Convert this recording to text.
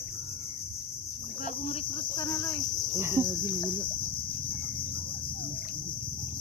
Bagong recruit ka na, Loy. Ay, grabe, wala.